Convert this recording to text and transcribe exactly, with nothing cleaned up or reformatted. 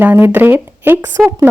निद्रेत एक स्वप्न.